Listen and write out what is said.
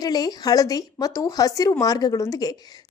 ನೇರಳೆ, ಹಳದಿ ಮತ್ತು ಹಸಿರು ಮಾರ್ಗಗಳೊಂದಿಗೆ.